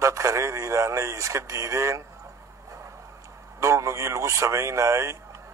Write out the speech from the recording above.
Dadka reer Hiiraanay iska diideen dulmigii lagu samaynayey.